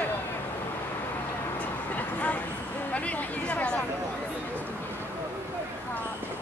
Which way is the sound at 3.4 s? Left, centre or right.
Centre.